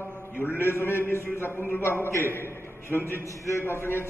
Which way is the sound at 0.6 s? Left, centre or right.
Left.